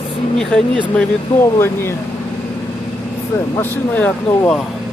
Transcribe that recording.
Всі механізми відновлені. Все, машина як нова.